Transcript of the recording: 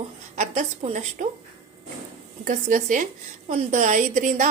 ಅರ್ಧ ಸ್ಪೂನಷ್ಟು ಗಸಗಸೆ, ಒಂದು 5ರಿಂದ